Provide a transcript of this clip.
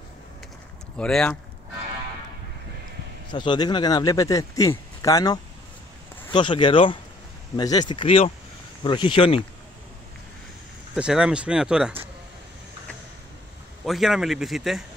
Ωραία. Σας το δείχνω για να βλέπετε τι κάνω τόσο καιρό με ζέστη, κρύο, βροχή, χιόνι. 4,5 χρόνια τώρα. Όχι για να με λυπηθείτε.